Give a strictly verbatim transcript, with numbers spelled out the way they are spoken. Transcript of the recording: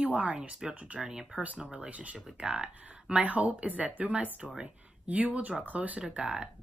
You are in your spiritual journey and personal relationship with God. My hope is that through my story, you will draw closer to God.